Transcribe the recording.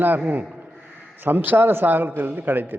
ஆகும்? சம்சார சாகரத்திலிருந்து கிடைத்து.